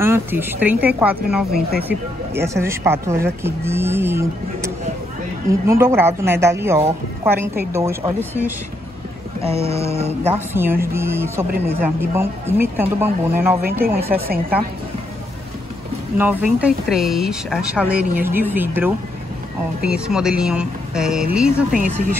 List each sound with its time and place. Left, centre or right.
0.0 s a woman's voice: centre
9.4 s speech: centre
10.3 s speech: centre
13.6 s a woman's voice: right
16.2 s a woman's voice: centre
21.7 s a woman's voice: right